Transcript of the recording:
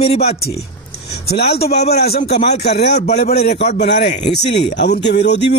मेरी बात थी। फिलहाल तो बाबर आजम कमाल कर रहे हैं और बड़े बड़े रिकॉर्ड बना रहे हैं, इसीलिए अब उनके विरोधी भी।